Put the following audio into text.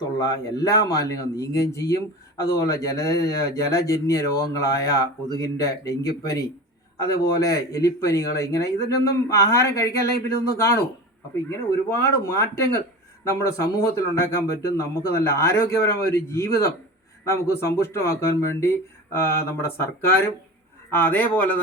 എല്ലാ മാലിന്യങ്ങളും നീങ്ങുകയും ചെയ്യും. അതുപോലെ ജലജന്യ രോഗങ്ങളായ കൊതുകിൻ്റെ ഡെങ്കിപ്പനി, അതുപോലെ എലിപ്പനികൾ, ഇങ്ങനെ ഇതിനൊന്നും ആഹാരം കഴിക്കാനില്ലെങ്കിൽ പിന്നെ ഒന്നും കാണുമോ? അപ്പോൾ ഇങ്ങനെ ഒരുപാട് മാറ്റങ്ങൾ നമ്മുടെ സമൂഹത്തിലുണ്ടാക്കാൻ പറ്റും. നമുക്ക് നല്ല ആരോഗ്യപരമായ ഒരു ജീവിതം നമുക്ക് സമ്പുഷ്ടമാക്കാൻ വേണ്ടി നമ്മുടെ സർക്കാരും അതേപോലെ.